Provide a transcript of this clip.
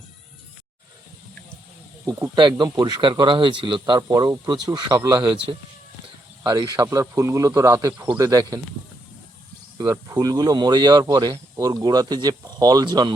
পুকুরটা একদম পরিষ্কার করা হয়েছিল, তারপরেও প্রচুর শাপলা হয়েছে। আর এই শাপলার ফুলগুলো তো রাতে ফোটে দেখেন। এবার ফুলগুলো মরে যাওয়ার পরে ওর গোড়াতে যে ফল জন্ম।